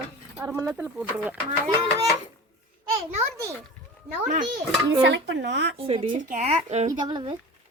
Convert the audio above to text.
அரை மணி நேரத்தில் போட்டுருவேன். ஏய் நௌர்தி நௌர்தி, இது செலக்ட் பண்ணோம். இது வச்சிருக்கேன். இது எவ்வளவு?